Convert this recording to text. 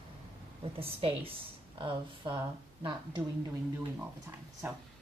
with the space of not doing, doing, doing all the time. So.